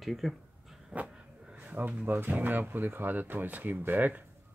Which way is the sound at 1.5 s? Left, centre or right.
Right.